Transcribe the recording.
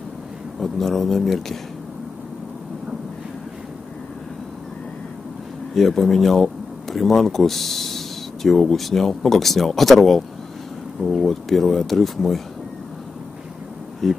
Вот на равномерке. Я поменял приманку, Тиогу снял. Ну как снял, оторвал. Вот первый отрыв мой. И